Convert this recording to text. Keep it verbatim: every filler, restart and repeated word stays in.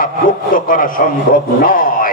মুক্ত করা সম্ভব নয়।